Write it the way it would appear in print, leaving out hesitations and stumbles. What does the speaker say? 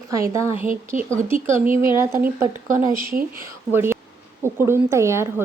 फायदा आहे की अगदी कमी वेळात आणि पटकन अशी वडी उकडून तयार होते.